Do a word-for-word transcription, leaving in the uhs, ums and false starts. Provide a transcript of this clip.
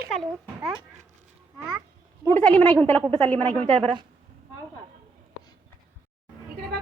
कुठे चालली म्हणा घेऊन त्याला? कुठे चालली म्हणा घेऊन? विचार बरं.